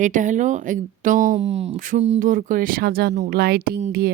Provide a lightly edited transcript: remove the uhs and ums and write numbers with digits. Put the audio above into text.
এটা হলো একদম সুন্দর করে সাজানো লাইটিং দিয়ে।